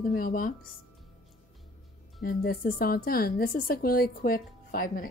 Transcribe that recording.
The mailbox. And this is all done. This is a really quick 5-minute.